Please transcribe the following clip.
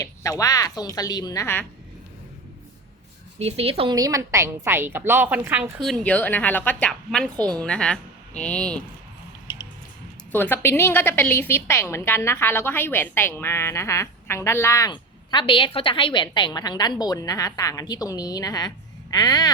แต่ว่าทรง slim นะคะ ดีซีทรงนี้มันแต่งใส่กับรอกค่อนข้างขึ้นเยอะนะคะ แล้วก็จับมั่นคงนะคะนี่ ส่วน spinning ก็จะเป็น resist แต่งเหมือนกันนะคะ แล้วก็ให้แหวนแต่งมานะคะ ทางด้านล่าง ถ้า base เขาจะให้แหวนแต่งมาทางด้านบนนะคะ ต่างกันที่ตรงนี้นะคะ